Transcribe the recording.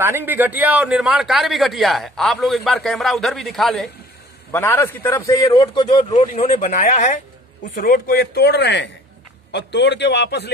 Planning भी घटिया और निर्माण कार्य भी घटिया है। आप लोग एक बार कैमरा उधर भी दिखा लें। बनारस की तरफ से ये रोड को, जो रोड इन्होंने बनाया है, उस रोड को ये तोड़ रहे हैं और तोड़ के वापस।